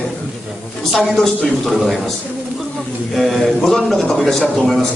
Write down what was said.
うさぎ年ということでございます。ご存知の方もいらっしゃると思います。